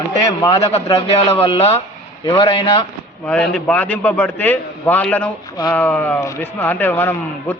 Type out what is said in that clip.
అంటే మాదక ద్రవ్యాల వల్ల ఎవరైనా బాధింపబడితే వాళ్ళను అంటే మనం.